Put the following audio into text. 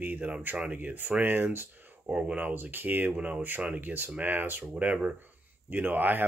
Be that I'm trying to get friends, or when I was a kid, when I was trying to get some ass or whatever. You know, I have.